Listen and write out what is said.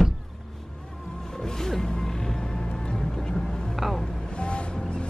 What are you doing? Taking a picture. Oh.